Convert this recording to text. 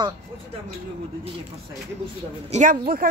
Вот сюда мыльную воду денег поставить, либо сюда. Я выхожу.